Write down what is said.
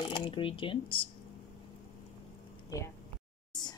Ingredients. Yeah.